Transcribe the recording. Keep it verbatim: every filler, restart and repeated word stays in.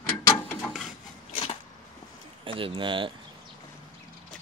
Other than that,